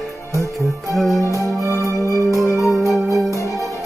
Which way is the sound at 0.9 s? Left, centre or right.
Centre.